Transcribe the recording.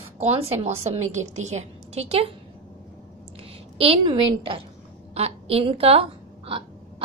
कौन से मौसम में गिरती है, ठीक है। इन विंटर, इनका।